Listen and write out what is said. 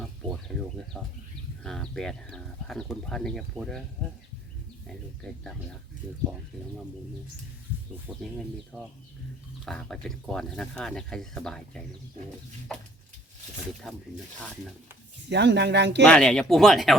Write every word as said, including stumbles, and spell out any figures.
มาโปรดให้ลูกเลยครับหาแปดหาพันคุณพันนะยาปูเด้อ ให้ลูกได้ตั้งหลักซื้อของซื้อมาหมุน ลูกคนมีเงินมีทอง ฝากไปเป็นก้อนธนาคารนะใครจะสบายใจนะปู ปฏิทำบุญทานนะ เสียงดังๆเก้ มาแล้วอย่าปูมาแล้ว